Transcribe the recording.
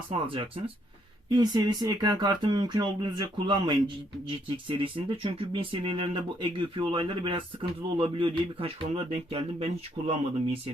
Alacaksınız. 1000 serisi ekran kartı mümkün olduğunca kullanmayın GTX serisinde. Çünkü 1000 serilerinde bu eGPU olayları biraz sıkıntılı olabiliyor diye birkaç forumda denk geldim. Ben hiç kullanmadım 1000 serisi.